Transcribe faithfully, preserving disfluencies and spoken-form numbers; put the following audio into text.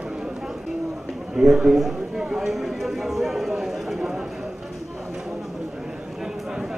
Dear team.